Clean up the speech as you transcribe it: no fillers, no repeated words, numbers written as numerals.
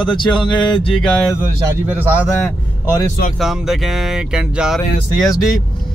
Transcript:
बहुत अच्छे होंगे जी। गाइस, शाहजी मेरे साथ हैं और इस वक्त हम देखें कैंट जा रहे हैं CSD।